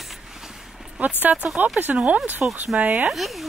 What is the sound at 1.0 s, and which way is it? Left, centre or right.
Speech, right.